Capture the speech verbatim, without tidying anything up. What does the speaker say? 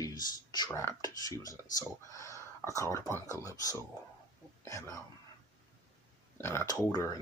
She's trapped. She was in. So I called upon Calypso, and um, and I told her.